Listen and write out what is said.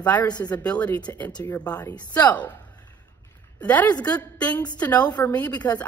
Virus's ability to enter your body. So that is good things to know for me because